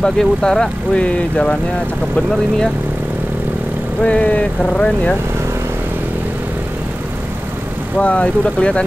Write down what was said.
Bage Utara. Wih, jalannya cakep bener ini ya. Wih, keren ya. Wah, itu udah kelihatan.